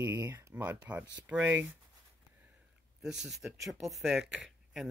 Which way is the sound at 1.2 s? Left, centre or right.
Right.